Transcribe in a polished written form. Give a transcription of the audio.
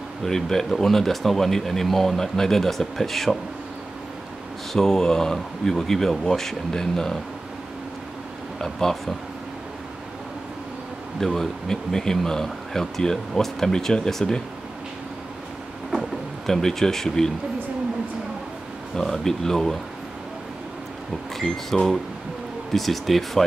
Very bad. The owner does not want it anymore, neither does the pet shop. So we will give it a wash and then a bath. That will make him healthier. What's the temperature yesterday? Temperature should be 37.7. A bit lower. Okay, so this is day 5.